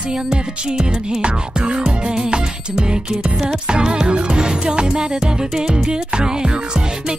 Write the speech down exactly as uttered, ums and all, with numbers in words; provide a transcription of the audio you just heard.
See, I'll never cheat on him. Do a thing to make it subside. Don't it matter that we've been good friends. Make